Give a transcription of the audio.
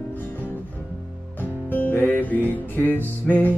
Baby, kiss me.